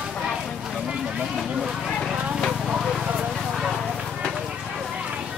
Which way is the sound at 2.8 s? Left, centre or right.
Centre.